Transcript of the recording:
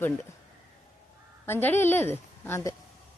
ഉണ്ട്. മഞ്ചാടിയല്ലേ അത്? അതെ.